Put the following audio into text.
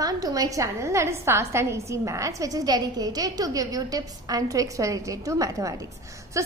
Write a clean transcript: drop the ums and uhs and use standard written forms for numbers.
To my channel, that is Fast and Easy Maths, which is dedicated to give you tips and tricks related to mathematics. So